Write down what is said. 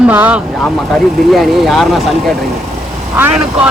ஆமாம், கறி பிரியாணி. யாருன்னா சன் கேட்டுறீங்க. எனக்கு.